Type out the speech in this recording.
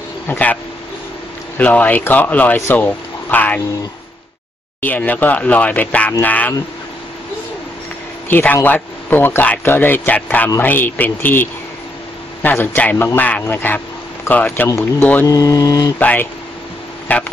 นะครับ ลอยเคราะห์ลอยโศกผ่าน เทียนแล้วก็ลอยไปตามน้ำ ที่ทางวัดโป่งอากาศก็ได้จัดทำให้เป็นที่ น่าสนใจมากๆนะครับ ก็จะหมุนวน ไป ครับ